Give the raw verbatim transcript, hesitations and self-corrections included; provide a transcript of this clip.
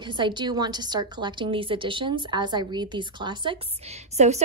Because I do want to start collecting these editions as I read these classics. So, so.